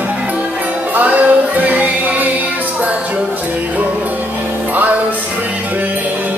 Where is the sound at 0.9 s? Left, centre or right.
Right.